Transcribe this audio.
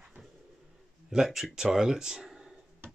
Electric toilets.